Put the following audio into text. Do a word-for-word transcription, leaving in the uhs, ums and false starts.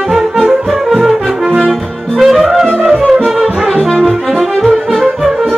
(no speech)